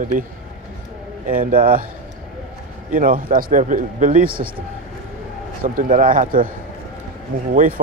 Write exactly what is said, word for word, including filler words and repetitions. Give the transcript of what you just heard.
And, uh, you know, that's their belief system. Something that I had to move away from.